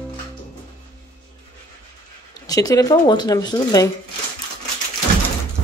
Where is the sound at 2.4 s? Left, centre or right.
Centre.